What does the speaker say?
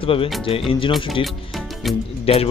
পাবেন যে ইঞ্জিন অংশটির ড্যাশবোর্ড।